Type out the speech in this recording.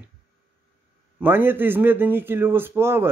Монета из медно-никелевого сплава.